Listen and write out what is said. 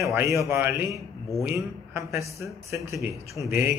와이어바알리, 모임, 한패스, 센트비 총 4개.